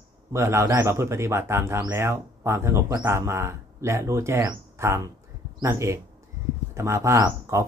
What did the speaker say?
เมื่อเราได้ประพฤติปฏิบัติตามธรรมแล้วความสงบก็ตามมาและรู้แจ้งธรรม นั่นเอง อาตมาภาพขอ